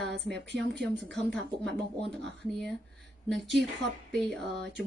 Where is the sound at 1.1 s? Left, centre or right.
Centre.